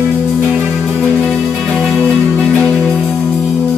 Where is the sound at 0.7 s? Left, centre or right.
Centre.